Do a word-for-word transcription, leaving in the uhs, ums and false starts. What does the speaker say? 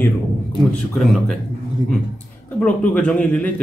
Ru kum syukran no kai. Hmm. Ka block tu ka jongi lile.